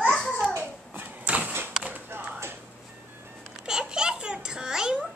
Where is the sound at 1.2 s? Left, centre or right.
Right.